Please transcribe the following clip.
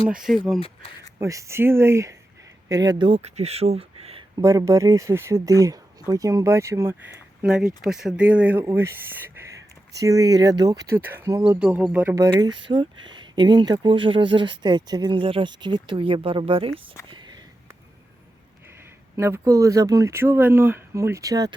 Масивом ось цілий рядок пішов барбарису сюди. Потім бачимо, навіть посадили ось цілий рядок тут молодого барбарису. І він також розростеться. Він зараз квітує, барбарис. Навколо замульчовано, мульча.